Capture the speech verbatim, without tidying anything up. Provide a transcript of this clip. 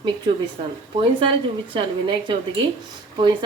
మీకు చూపిస్తాను. పోయినసారి చూపించాను వినాయక చవితికి పోయినసారి.